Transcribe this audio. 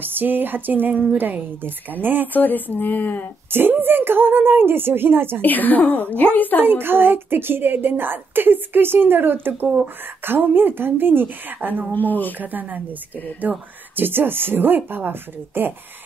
7、8年ぐらいですかね。そうですね。全然変わらないんですよ、ひなちゃんって。もう、本当に可愛くて綺麗で、なんて美しいんだろうってこう、顔を見るたんびに、思う方なんですけれど、実はすごいパワフルで、